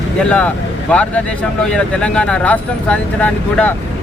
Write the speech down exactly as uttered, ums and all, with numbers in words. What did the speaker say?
ఇలా భారతదేశంలో ఇలా తెలంగాణ రాష్ట్రం సాధించడానికి కూడా.